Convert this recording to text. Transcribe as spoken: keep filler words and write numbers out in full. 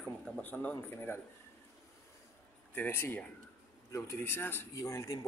Como está pasando en general. Te decía, lo utilizás y con el tiempo.